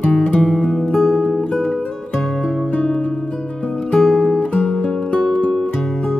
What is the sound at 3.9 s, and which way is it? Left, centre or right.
Music, centre.